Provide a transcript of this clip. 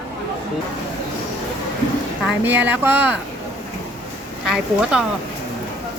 ถ่ายเมียแล้วก็ ถ่ายผัวต่อ